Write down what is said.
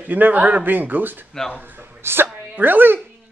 You never heard of being goosed? No. So, really?